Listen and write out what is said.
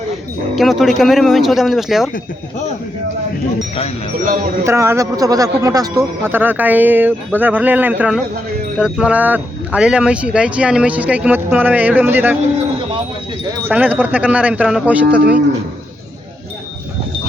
किंमत थोडी कमी रमी होईल सौद्यामध्ये बसल्यावर. मित्रांनो, अर्धापूरचा बाजार खूप मोठा असतो, मात्र काय बाजार भरलेला नाही मित्रांनो. तर तुम्हाला आलेल्या म्हशी, गायची आणि म्हशीची काय किंमत तुम्हाला या व्हिडिओमध्ये सांगण्याचा प्रयत्न करणार आहे मित्रांनो. पाहू शकता तुम्ही.